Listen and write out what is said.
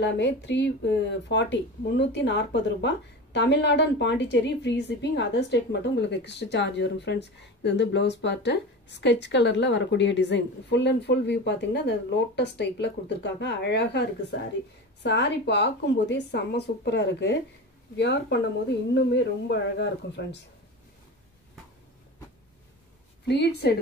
எல்லாமே 340, 340 ரூபாய். Tamil Nadu and Pondicherry free shipping. Other state மட்டும் உங்களுக்கு எக்ஸ்ட்ரா சார்ஜ் வரும் ஃப்ரெண்ட்ஸ். இது வந்து blouse part sketch கலரில் வரக்கூடிய design. Full and full view பார்த்தீங்கன்னா அந்த லோட்டஸ் டைப்பில் கொடுத்துருக்காங்க. அழகாக இருக்குது சாரி. சாரி பார்க்கும்போதே செம்ம சூப்பராக இருக்குது. வியர் பண்ணும்போது இன்னுமே ரொம்ப அழகாக இருக்கும் friends. Pleat side.